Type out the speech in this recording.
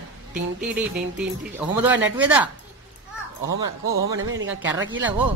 Tin T T tin tin T ඔහොමද ඔයා නැටුවේදා? ඔහොම කෝ ඔහොම නෙමෙයි නිකන් කැරකිලා කෝ.